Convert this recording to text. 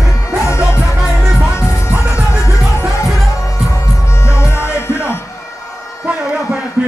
Hold up like an elephant. And the figure circle. Yeah, we are you know. Fire, we are fire.